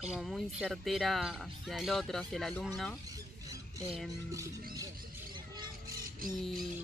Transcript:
Como muy certera hacia el otro, hacia el alumno. Y